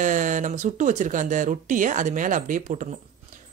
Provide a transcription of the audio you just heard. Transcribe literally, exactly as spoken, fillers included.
நம்ம சுட்டு வச்சுருக்க அந்த ரொட்டியை அது மேலே அப்படியே போட்டுடணும்.